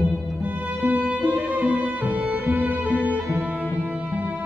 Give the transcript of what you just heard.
(no speech)